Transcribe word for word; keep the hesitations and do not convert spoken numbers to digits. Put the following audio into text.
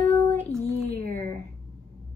Year.